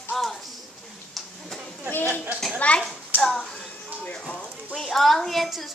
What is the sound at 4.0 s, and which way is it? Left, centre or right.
Music, left.